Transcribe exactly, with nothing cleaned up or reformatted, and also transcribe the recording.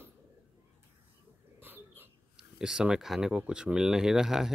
इस समय खाने को कुछ मिल नहीं रहा है।